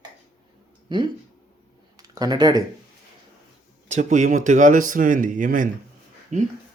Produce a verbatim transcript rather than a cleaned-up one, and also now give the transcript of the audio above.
ఉం? కన్న డాడీ చెప్పు, ఏమో తెగ ఆలోచిస్తున్నావు ఏంది, ఏమైంది? ఉం?